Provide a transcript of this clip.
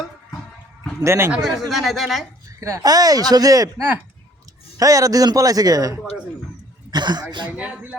দে নাই। এই সজীব, এই আর দুজন পলাইছে কে?